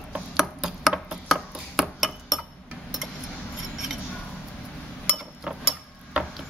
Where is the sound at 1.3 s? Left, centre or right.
Centre.